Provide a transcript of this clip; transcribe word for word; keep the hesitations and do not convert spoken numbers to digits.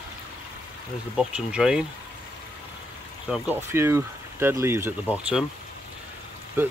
There's the bottom drain. So I've got a few dead leaves at the bottom, but